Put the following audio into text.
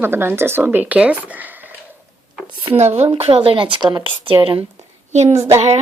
Önce son bir kez sınavın kurallarını açıklamak istiyorum. Yanınızda herhangi